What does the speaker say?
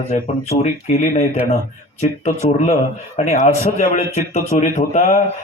आहे, पण चोरी केली नाही त्यानं, चित्त चोरलं. आणि असं ज्यावेळेस चित्त चोरीत होता.